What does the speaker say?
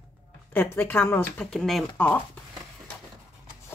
If the camera's picking them up.